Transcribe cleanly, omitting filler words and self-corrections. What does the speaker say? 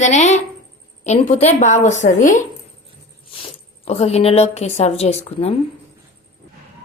ఎనిపితే బాగా వస్తుంది. ఒక గిన్నెలోకి సర్వ్ చేసుకుందాం.